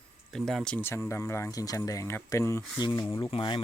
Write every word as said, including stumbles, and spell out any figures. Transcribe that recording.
เป็นด้ามชิงชันดำรางชิงชันแดงครับ เป็นยิงหนูลูกไม้